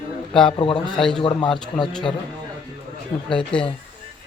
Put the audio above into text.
Paper కూడా size కూడా మార్చుకుని వచ్చారు. ఇప్పుడైతే.